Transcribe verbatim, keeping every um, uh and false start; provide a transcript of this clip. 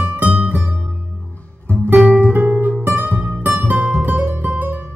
(no speech)